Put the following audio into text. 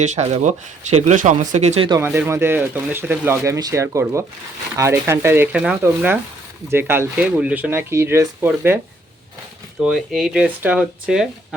সাজাবো, সেগুলো সমস্ত কিছুই তোমাদের সাথে ব্লগে আমি শেয়ার করব। আর এখানটা দেখে নাও তোমরা যে কালকে গুল্লুসোনা কী ড্রেস পরবে। তো এই ড্রেসটা হচ্ছে